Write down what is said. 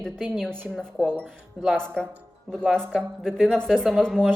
Дитині, усім навколо. Будь ласка, будь ласка, дитина все сама зможе.